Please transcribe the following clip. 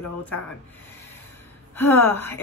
The whole time.